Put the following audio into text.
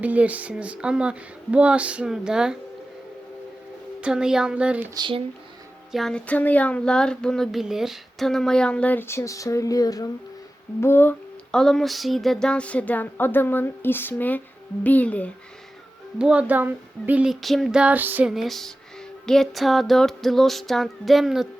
Bilirsiniz ama bu aslında tanıyanlar için, yani tanıyanlar bunu bilir. Tanımayanlar için söylüyorum. Bu Alamo Sea'de dans eden adamın ismi Billy. Bu adam Billy kim derseniz GTA 4 The Lost and Damned.